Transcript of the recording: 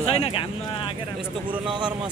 छैन, घाम नआएको। यस्तो कुरो नगर। म।